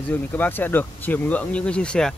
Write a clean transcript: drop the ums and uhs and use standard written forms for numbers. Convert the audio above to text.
Dương thì các bác sẽ được chiêm ngưỡng những cái chiếc xe.